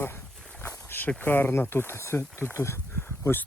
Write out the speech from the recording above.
Шикарно тут ось.